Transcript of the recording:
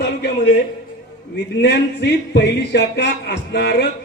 तालुक्यामध्ये विज्ञानची पहिली शाखा असणार.